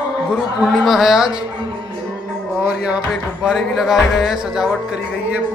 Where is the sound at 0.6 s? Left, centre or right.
Centre.